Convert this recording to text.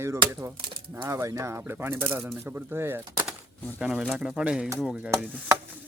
એવરો બેઠો. ના ભાઈ ના, આપણે પાણી બતાવ, તમને ખબર તો હે યાર. અમારે કાનાભાઈ લાકડા ફાડે છે, જુઓ કે આવી રીતે.